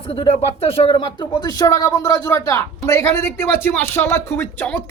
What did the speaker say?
আজকে দুটো বাচ্চা সহকারে মাত্র 2500 টাকা বন্ধুরা জোড়াটা। আমরা এখানে দেখতে পাচ্ছি মাশাআল্লাহ খুবই চমৎকার।